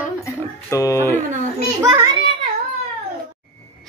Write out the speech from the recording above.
तो।